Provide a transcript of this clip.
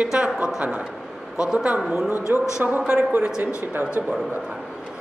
সেটা কথা নয়, কতটা মনোযোগ সহকারে করেছেন সেটা হচ্ছে বড় কথা।